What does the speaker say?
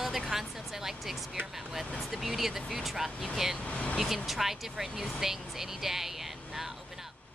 Other concepts I like to experiment with. It's the beauty of the food truck. You can try different new things any day and open up.